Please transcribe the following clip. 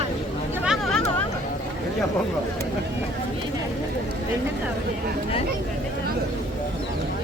வாங்க வாங்க வாங்க.